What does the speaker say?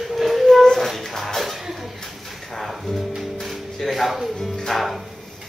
สวัสดีครับ ครับ ชื่ออะไรครับ ครับ